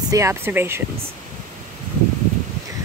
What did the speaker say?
The observations.